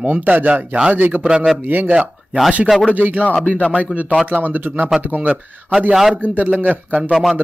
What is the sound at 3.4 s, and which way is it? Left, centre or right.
Speech, left.